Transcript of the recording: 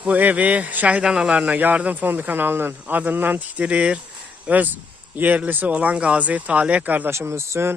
Bu evi Şəhid Analarına Yardım Fondu kanalının adından tikdirir. Öz yerlisi olan Qazi Taleh qardaşımız üçün.